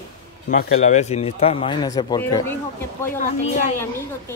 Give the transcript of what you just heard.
Más que la vecinista, imagínense porque. Pero dijo que pollo la tenía de amigo, que